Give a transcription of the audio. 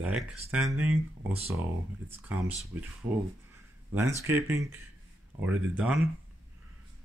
Deck standing. Also, it comes with full landscaping already done.